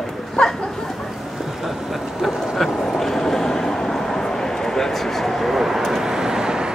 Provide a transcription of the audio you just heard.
That's his story.